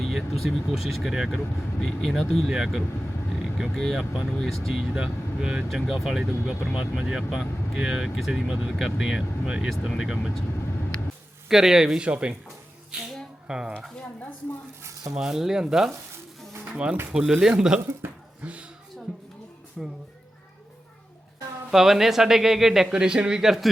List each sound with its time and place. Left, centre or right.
0.0 s speech: centre
3.8 s speech: centre
11.4 s speech: centre
12.0 s a woman's voice: centre
15.1 s speech: centre
16.7 s speech: centre
17.7 s speech: right
19.8 s speech: centre
21.7 s speech: centre